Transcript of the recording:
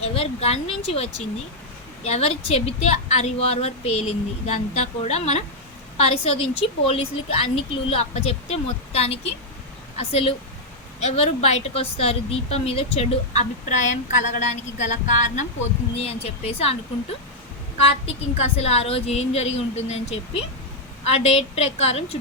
ఎవరి గన్ నుంచి వచ్చింది, ఎవరు చెబితే ఆ రివాల్వర్ పేలింది, ఇదంతా కూడా మనం పరిశోధించి పోలీసులకి అన్ని క్లూలు అప్పచెప్తే మొత్తానికి అసలు ఎవరు బయటకు వస్తారు, దీప మీద చెడు అభిప్రాయం కలగడానికి గల కారణం పోతుంది అని చెప్పేసి అనుకుంటూ కార్తీక్ ఇంకా అసలు ఆ రోజు ఏం జరిగి ఉంటుందని చెప్పి ఆ డేట్ ప్రకారం.